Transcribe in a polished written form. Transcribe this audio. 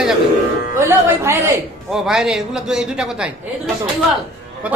যাবে। ওইলো ওই ভাইরে। ও ভাই রে, এগুলো এই দুইটা কোথায়? এই দুটো সাইওয়াল। কত?